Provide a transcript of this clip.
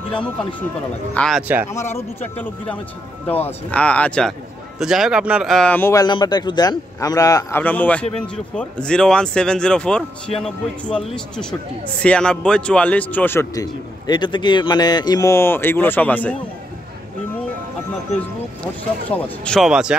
গ্রামেও কানেকশন করা লাগে। আচ্ছা, আমার আরো দু চারটা লোক গ্রামে দেওয়া আছে। আচ্ছা, তো যাই হোক, আপনার মোবাইল নাম্বারটা একটু দেন। আমরা আপনার মোবাইল 704 01704 96 44 64 96 44 64। এটাতে কি মানে ইমো এগুলো সব আছে? ইমো, আপনার ফেসবুক, হোয়াটসঅ্যাপ সব আছে। সব আছে।